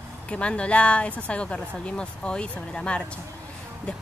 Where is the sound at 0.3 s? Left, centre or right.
Centre.